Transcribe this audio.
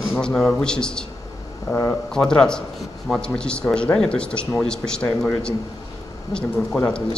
Нужно вычесть квадрат математического ожидания, то есть то, что мы вот здесь посчитаем 0,1, должны будем в квадрат вот здесь.